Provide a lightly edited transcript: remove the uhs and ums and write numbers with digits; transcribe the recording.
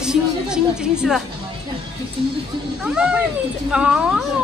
ཤིང་ཤིང་ཤིང་ཤིང་ལ། ཨ་མ་ནི།